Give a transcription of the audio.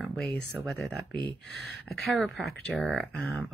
Ways. So whether that be a chiropractor,